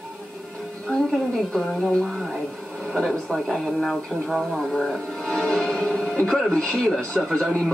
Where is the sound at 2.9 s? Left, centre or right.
Centre.